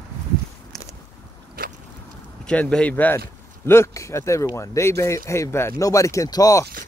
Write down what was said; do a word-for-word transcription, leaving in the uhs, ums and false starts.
You can't behave bad. Look at everyone. They behave bad. Nobody can talk.